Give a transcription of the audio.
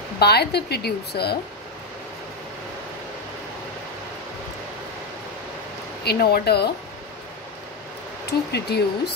by the producer in order to produce.